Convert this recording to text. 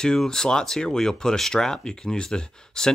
Two slots here where you'll put a strap. You can use the